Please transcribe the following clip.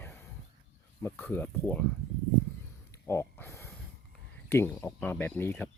มะเขือพวง ออก กิ่งออกมาแบบนี้ครับ